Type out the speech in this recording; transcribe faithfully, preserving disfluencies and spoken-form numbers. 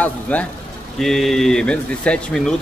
Né? Que menos de sete minutos.